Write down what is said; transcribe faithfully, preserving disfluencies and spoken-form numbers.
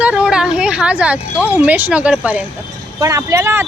Road आहे हा जातो उमेशनगरपर्यंत, पण आपल्याला.